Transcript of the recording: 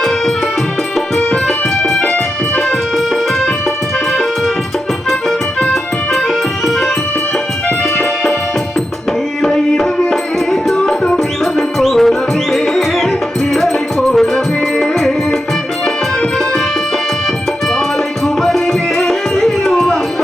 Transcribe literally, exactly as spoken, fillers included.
நீல இரவே தோன்றும் நிலவு போலவே, நிழலை போலவே, மாலை குமரியே.